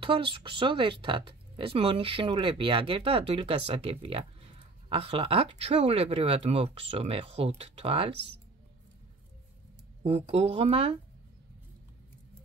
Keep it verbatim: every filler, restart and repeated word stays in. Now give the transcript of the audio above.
თვალს ვქსოვ ერთად. ეს მონიშნულებია აგერ და ადვილი გასაგებია. ახლა აქ ჩვეულებრივად მოვქსოვ მე ხუთ თვალს. უკუღმა.